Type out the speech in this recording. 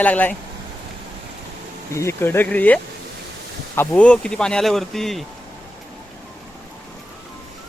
लागलाय. हे कडक रे. अबो, किती पाणी आलंय वरती.